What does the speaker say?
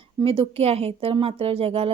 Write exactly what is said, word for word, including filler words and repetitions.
मी दुःखी आहे तर मात्र जगाला.